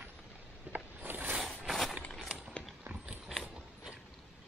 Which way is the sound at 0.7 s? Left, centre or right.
Right.